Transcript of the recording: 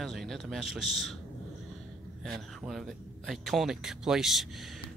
The Matchless, and one of the iconic place.